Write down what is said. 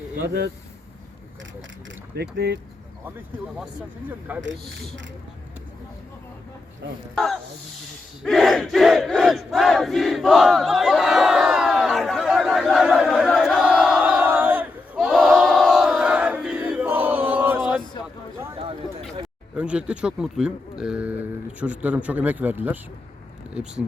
Hazır. Bekleyin. Öncelikle çok mutluyum. Çocuklarım çok emek verdiler. Hepsinin.